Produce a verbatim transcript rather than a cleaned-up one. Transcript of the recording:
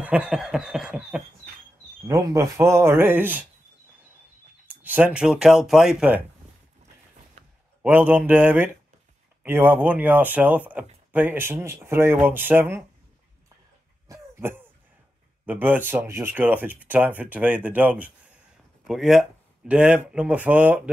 Number four is Central Cal Piper. Well done, David. You have won yourself a Peterson's three one seven. The, the bird song's just got off. It's time for to feed the dogs. But yeah, Dave, number four.